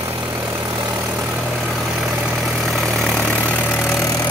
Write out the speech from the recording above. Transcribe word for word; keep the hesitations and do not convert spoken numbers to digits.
(no speech)